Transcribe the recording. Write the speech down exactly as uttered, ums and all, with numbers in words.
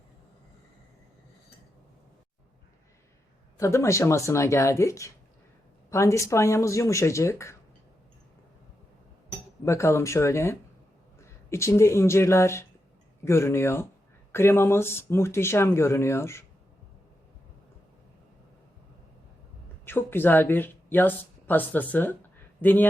Tadım aşamasına geldik. Pandispanyamız yumuşacık. Bakalım şöyle. İçinde incirler görünüyor. Kremamız muhteşem görünüyor. Çok güzel bir yaz pastası. Deneyen